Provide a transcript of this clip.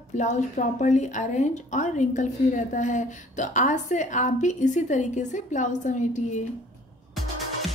Blouse properly arrange और wrinkle free रहता है। तो आज से आप भी इसी तरीके से ब्लाउज समेटिए।